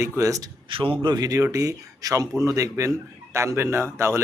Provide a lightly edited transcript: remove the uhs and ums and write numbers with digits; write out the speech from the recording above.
Request, সমগ্র ভিডিওটি সম্পূর্ণ দেখবেন, টানবেন না, তাহলে।